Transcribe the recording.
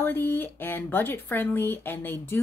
Quality and budget friendly, and they do